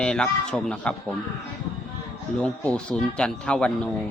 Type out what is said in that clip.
รับชมนะครับผม หลวงปู่ศูนย์จันทวันโน